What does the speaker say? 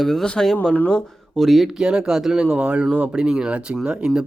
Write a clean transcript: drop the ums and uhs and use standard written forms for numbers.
விவசாயம் பண்ணணும், ஒரு இயற்கையான காற்றுல நீங்கள் வாழணும் அப்படின்னு நீங்கள் நினச்சிங்கன்னா இந்த.